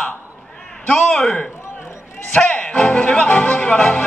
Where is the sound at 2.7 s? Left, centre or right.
Left.